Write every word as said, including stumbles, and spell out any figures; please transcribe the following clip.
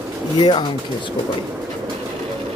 ये आंख है इसको भाई।